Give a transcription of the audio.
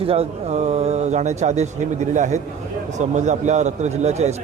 जाण्याचे आदेश हे मी दिलेले आहेत. संबंधित आपल्या रत्नागिरी जिल्ह्याच्या SP.